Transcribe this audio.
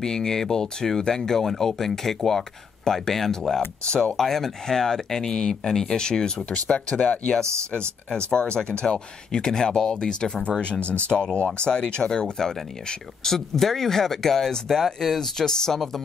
Being able to then go and open Cakewalk by BandLab. So I haven't had any issues with respect to that. Yes, as far as I can tell, you can have all of these different versions installed alongside each other without any issue. So there you have it, guys. That is just some of the